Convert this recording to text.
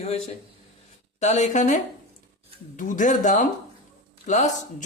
হয়েছে। তাহলে এখানে দুধের দাম প্লাস।